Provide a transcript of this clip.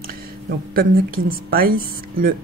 Donc Pumpkin Spice, le